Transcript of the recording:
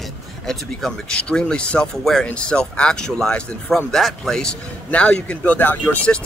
And to become extremely self-aware and self-actualized. And from that place, now you can build out your system.